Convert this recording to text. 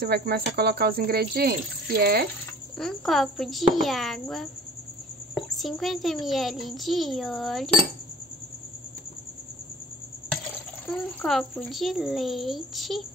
Você vai começar a colocar os ingredientes, que é um copo de água, 50 ml de óleo, um copo de leite.